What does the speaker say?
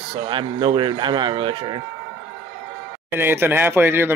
So I'm not really sure. Nathan, halfway through the